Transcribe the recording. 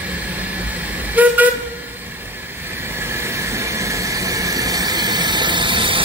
(no speech)